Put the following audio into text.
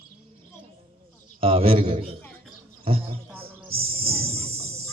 Very good.